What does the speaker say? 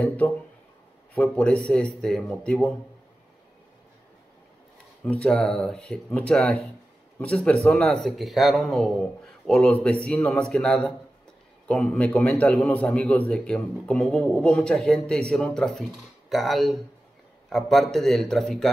Evento fue por ese motivo. Muchas personas se quejaron, o los vecinos más que nada. Me comentan algunos amigos de que como hubo mucha gente, hicieron un trafical, aparte del trafical.